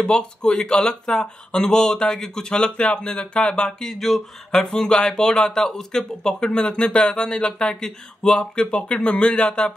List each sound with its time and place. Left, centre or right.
0.0 s speech: left
3.9 s a sound: centre
4.7 s speech: centre